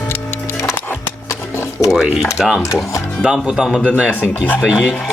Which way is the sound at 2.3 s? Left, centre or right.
Centre.